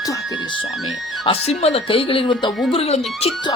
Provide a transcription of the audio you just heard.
ಹಾಕಿರಿ ಸ್ವಾಮಿ. ಆ ಸಿಂಹದ ಕೈಗಳಿರುವಂತಹ ಉಗುರುಗಳನ್ನು ಕಿತ್ತು.